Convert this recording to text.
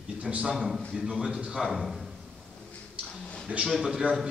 І тим самим відновити дхарму. Якщо і патріарх.